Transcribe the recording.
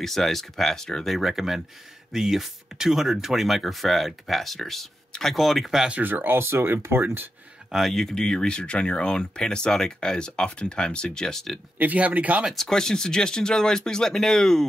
Size capacitor. They recommend the 220 microfarad capacitors. High quality capacitors are also important. You can do your research on your own. Panasonic is oftentimes suggested. If you have any comments, questions, suggestions, or otherwise, please let me know.